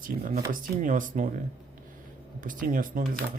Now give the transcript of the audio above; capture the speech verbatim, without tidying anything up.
На постійній основі. На постійній основі загрожує.